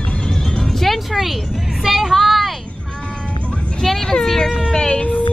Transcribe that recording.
Gentry, say hi. Hi. You can't even see her face.